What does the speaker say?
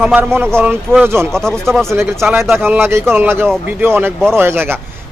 আমার মনে করেন প্রয়োজন, কথা বুঝতে পারছেন? এগুলো চালায় দেখান লাগে, এই করন লাগে, ভিডিও অনেক বড় হয়ে যায়।